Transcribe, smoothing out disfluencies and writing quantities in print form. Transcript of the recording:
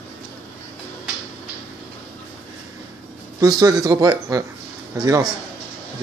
Pousse-toi, t'es trop près. Ouais. Vas-y, lance.